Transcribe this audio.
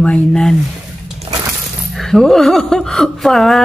Mainan.